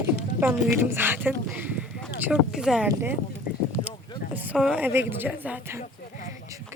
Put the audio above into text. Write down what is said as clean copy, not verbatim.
Ben uyudum zaten. Çok güzeldi. Sonra eve gideceğiz zaten. Çünkü